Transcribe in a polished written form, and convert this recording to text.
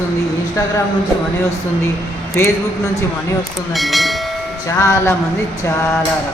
Instagram నుంచి money వస్తుంది, Facebook నుంచి మనీ వస్తుందని చాలామంది చాలా.